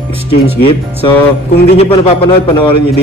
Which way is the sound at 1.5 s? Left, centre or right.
Left.